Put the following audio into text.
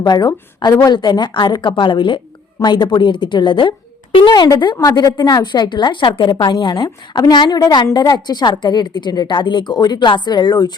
പഴവും അതുപോലെ തന്നെ അര കപ്പ് അളവിൽ മൈദപ്പൊടി എടുത്തിട്ടുള്ളത്. പിന്നെ വേണ്ടത് മധുരത്തിന് ആവശ്യമായിട്ടുള്ള ശർക്കര പാനിയാണ്. അപ്പോൾ ഞാനിവിടെ 2.5 അച്ച് ശർക്കര എടുത്തിട്ടുണ്ട് കേട്ടോ. അതിലേക്ക് 1 ഗ്ലാസ് വെള്ളം ഒഴിച്ചു.